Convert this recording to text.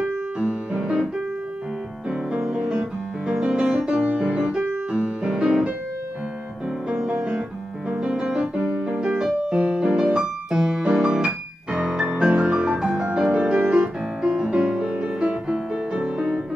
(no speech)